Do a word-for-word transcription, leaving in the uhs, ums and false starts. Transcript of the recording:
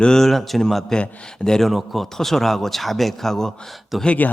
늘 주님 앞에 내려놓고 토설하고 자백하고 또 회개하는.